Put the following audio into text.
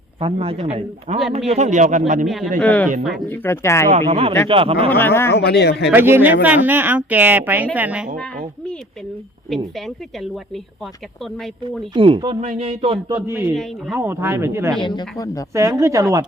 ฝันมาจังไดอ๋อมันอยู่ทางเดียวกันบัดนี้มันสิได้ชัดเจน กระจาย จ้อเข้ามา ไป จ้อเข้ามา เอามานี่ให้ ไปยืนจังสั้นนะเอาแก่ไปจังสั้นนะ ว่ามีเป็นแสงคือจรวดนี่ ออกจากต้นไม้ปูนี่ ต้นไม้ใหญ่ต้นที่เฮาทายไปที่แรก เห็นจะคนดอก แสงคือจรวด